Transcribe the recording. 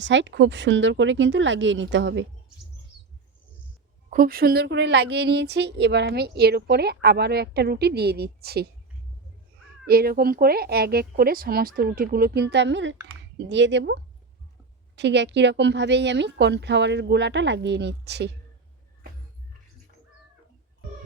Side খুব সুন্দর করে কিন্তু লাগিয়ে নিতে হবে। খুব সুন্দর করে লাগিয়ে নিয়েছি। এবার আমি এর উপরে আবারও একটা রুটি দিয়ে দিচ্ছি। এরকম করে এক এক করে সমস্ত রুটিগুলো কিন্তু আমি দিয়ে দেব। ঠিক একই রকমভাবেই আমি কর্নফ্লাওয়ারের গোলাটা লাগিয়ে নিচ্ছি।